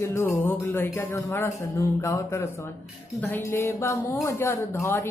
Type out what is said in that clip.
लोग लइका जौन बाड़ा सन गावत सन धैले बा मोजर धरी।